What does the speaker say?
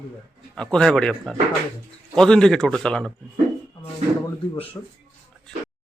কোথায় বাড়ি আপনার? কালীঘাট। কতদিন থেকে টোটো চালান আপনি? আমার মোটামুটি 2 বছর।